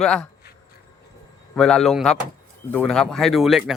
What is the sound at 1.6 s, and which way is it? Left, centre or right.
Speech, centre.